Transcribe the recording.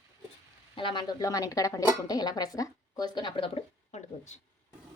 ఇలా మన దొడ్లో మన ఇంటికాడ పండించుకుంటే ఇలా ఫ్రెష్గా కోసుకొని అప్పటికప్పుడు వండుకోవచ్చు.